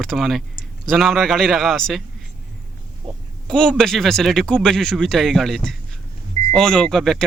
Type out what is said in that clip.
বর্তমানে যেন আমরার গাড়ি রাখা আছে। খুব বেশি ফ্যাসিলিটি, খুব বেশি সুবিধা এই গাড়িত। অউ দেখউক্কা ব্যাক।